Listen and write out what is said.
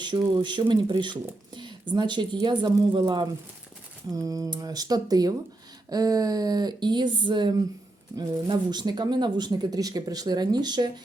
Що мені прийшло? Значить, я замовила штатив із навушниками. Навушники трішки прийшли раніше.